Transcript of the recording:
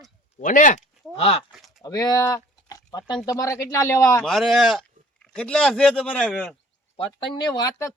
હોને? હા, હવે પતંગ તમારે કેટલા લેવા? મારે કેટલા છે તમારા? પતંગ ની વાત જ.